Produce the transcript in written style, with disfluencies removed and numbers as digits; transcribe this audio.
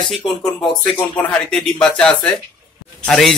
কোন কোন বক্সে কোন কোন হাঁড়িতে ডিম বাচ্চা আছে। আর এই